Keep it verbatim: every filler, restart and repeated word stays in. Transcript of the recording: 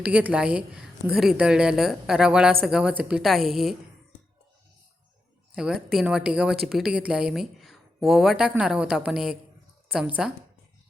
घेतलं आहे. घरी दळलेलं रवाळ असं गव्हाचं पीठ आहे हे. हे तीन वाटी गव्हाचे पीठ घेतले आहे मी. ओवा टाकणार आहोत आपण एक चमचा.